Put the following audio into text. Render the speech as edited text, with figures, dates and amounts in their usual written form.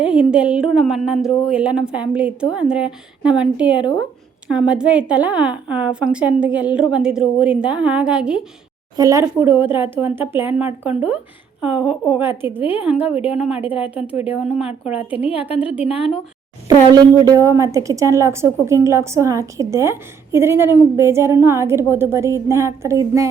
ಹಿಂದೆ ಎಲ್ಲರೂ ನಮ್ಮ ಅಣ್ಣಂದರು ಎಲ್ಲ ನಮ್ಮ ಫ್ಯಾಮ್ಲಿ ಇತ್ತು. ಅಂದರೆ ನಮ್ಮ ಅಂಟಿಯರು ಮದುವೆ ಇತ್ತಲ್ಲ, ಆ ಫಂಕ್ಷನ್ಗೆ ಎಲ್ಲರೂ ಬಂದಿದ್ದರು ಊರಿಂದ. ಹಾಗಾಗಿ ಎಲ್ಲರೂ ಕೂಡ ಹೋದ್ರಾತು ಅಂತ ಪ್ಲ್ಯಾನ್ ಮಾಡಿಕೊಂಡು ಹೋಗತ್ತಿದ್ವಿ. ಹಂಗೆ ವಿಡಿಯೋನೂ ಮಾಡಿದ್ರಾಯ್ತು ಅಂತ ವಿಡಿಯೋನು ಮಾಡ್ಕೊಳತ್ತೀನಿ. ಯಾಕಂದ್ರೆ ದಿನಾನು ಟ್ರಾವೆಲಿಂಗ್ ವಿಡಿಯೋ ಮತ್ತು ಕಿಚನ್ ಲಾಕ್ಸು, ಕುಕ್ಕಿಂಗ್ ಲಾಕ್ಸು ಹಾಕಿದ್ದೆ. ಇದರಿಂದ ನಿಮಗೆ ಬೇಜಾರನ್ನು ಆಗಿರ್ಬೋದು, ಬರೀ ಇದನ್ನೇ ಹಾಕ್ತಾರೆ ಇದನ್ನೇ.